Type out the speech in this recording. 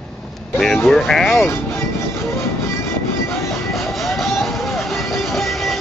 And we're out.